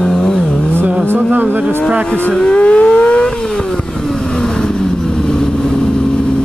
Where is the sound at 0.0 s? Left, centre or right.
Centre.